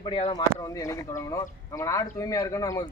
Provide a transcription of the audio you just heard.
படியாக தான் மாற்றம் வந்து என்னைக்கு தொடங்கணும். நம்ம நாடு தூய்மையாக இருக்கணும். நம்ம.